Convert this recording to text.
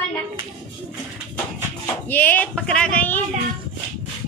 ये पकड़ा गई।